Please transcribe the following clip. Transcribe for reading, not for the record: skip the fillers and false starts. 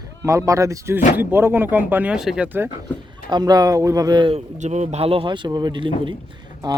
মাল পাঠিয়ে দিচ্ছি। যদি বড় কোনো কোম্পানি হয় সেক্ষেত্রে আমরা ওইভাবে যেভাবে ভালো হয় সেভাবে ডিলিং করি।